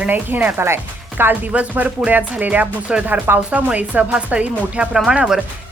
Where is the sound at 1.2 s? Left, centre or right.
Right.